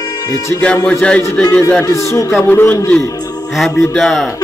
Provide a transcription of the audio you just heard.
Ekigambo kyali kitegeeza nti suuka bulungi Habida.